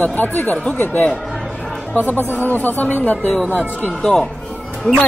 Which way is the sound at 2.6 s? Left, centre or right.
Left.